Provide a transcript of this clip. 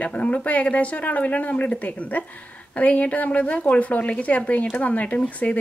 അപ്പോൾ നമ്മളിപ്പോൾ ഏകദേശം ഒരളവിലാണ് നമ്മൾ എടുത്തേക്കുന്നത്. അത് കഴിഞ്ഞിട്ട് നമ്മളിത് കോളിഫ്ലവറിലേക്ക് ചേർത്ത് കഴിഞ്ഞിട്ട് നന്നായിട്ട് മിക്സ് ചെയ്ത്.